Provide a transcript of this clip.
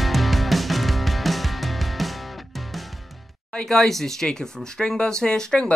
Hi guys, it's Jacob from Stringbuzz here,